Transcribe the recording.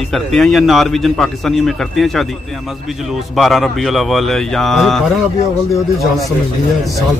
करते हैं या नॉर्वेजन पाकिस्तानी में करते हैं शादी? मजहबी जुलूस 12 रबी अव्वल या 12 रबी अव्वल ਦੀ ਉਹਦੀ ਇਜਾਜ਼ਤ ਮਿਲਦੀ ਹੈ ਸਾਲ।